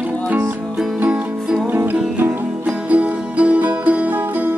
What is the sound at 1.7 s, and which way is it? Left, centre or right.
Music, right.